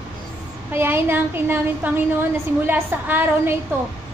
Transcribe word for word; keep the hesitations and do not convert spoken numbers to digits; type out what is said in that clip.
Kaya inaangkin namin, Panginoon, na simula sa araw na ito,